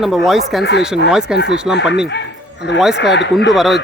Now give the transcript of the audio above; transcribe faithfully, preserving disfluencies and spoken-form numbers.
நம்ம voice cancellation, noise கேன்சலேஷன்லாம் பண்ணி அந்த வாய்ஸ் கிளாரிட்டி கொண்டு வர.